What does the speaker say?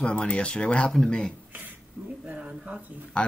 My money yesterday. What happened to me? You bet on hockey. I